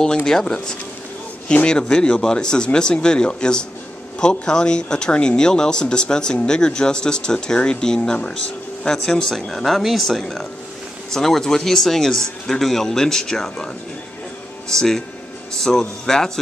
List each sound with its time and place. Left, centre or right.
0.3 s speech: centre
14.7 s speech: centre